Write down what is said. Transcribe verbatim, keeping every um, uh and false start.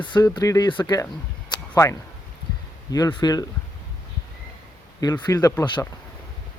Three ഡേയ്സൊക്കെ fine. You will feel you will feel the pleasure.